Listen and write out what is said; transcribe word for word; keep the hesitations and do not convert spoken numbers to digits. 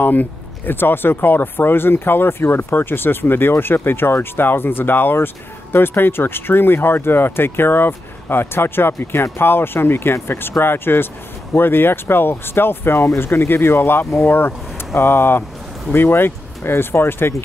Um, it's also called a frozen color. If you were to purchase this from the dealership, they charge thousands of dollars. Those paints are extremely hard to take care of. Uh, touch up, you can't polish them, you can't fix scratches. Where the XPEL Stealth Film is gonna give you a lot more uh, leeway as far as taking